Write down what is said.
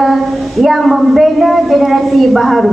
Yang membina generasi baharu.